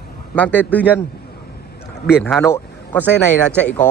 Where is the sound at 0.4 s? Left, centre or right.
Centre.